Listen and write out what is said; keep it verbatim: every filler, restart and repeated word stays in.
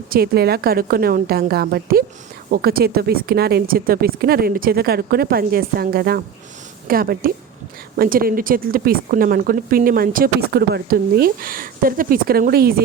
చేతులు ఎలా కడుక్కునే ఉంటాం కాబట్టి ఒక చేత్తో పిసికినా రెండు చేత్తో పిసికినా రెండు చేతులు కడుక్కునే పని చేస్తాం కదా. కాబట్టి మంచి రెండు చేతులతో పిసుకున్నాం అనుకోండి, పిండి మంచిగా పిసుకుడు పడుతుంది. తర్వాత పిసకడం కూడా ఈజీ.